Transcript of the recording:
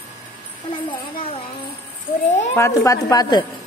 பார்த்து பார்த்து பார்த்து.